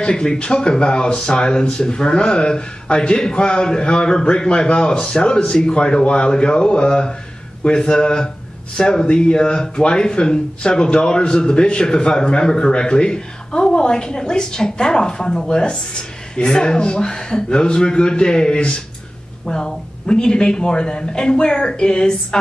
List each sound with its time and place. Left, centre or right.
0.0 s speech: left